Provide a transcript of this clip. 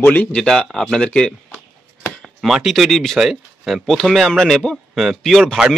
বলি, যেটা আপনাদেরকে মাটি তৈরির বিষয়ে। প্রথমে আমরা নেব পিওর ভার্মি।